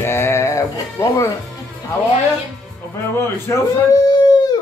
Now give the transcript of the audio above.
Yeah, Robert, how are you? I'm very well, yourself, sir?